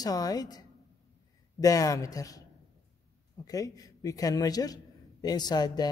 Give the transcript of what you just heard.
Inside diameter. Okay, we can measure the inside.